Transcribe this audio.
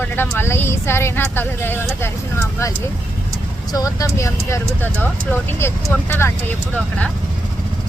ఉండడం వల్ల ఈసారైనా తల్లి దయ వల్ల దర్శనం అవ్వాలి. చూద్దాం ఏం జరుగుతుందో. ఫ్లోటింగ్ ఎక్కువ ఉంటుంది అంట ఎప్పుడు అక్కడ.